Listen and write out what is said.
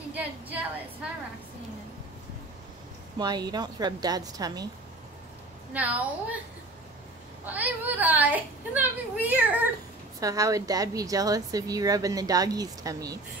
You get jealous, huh, Roxanne? Why, you don't rub Dad's tummy? No. Why would I? That'd be weird. So how would Dad be jealous of you rubbing the doggy's tummies?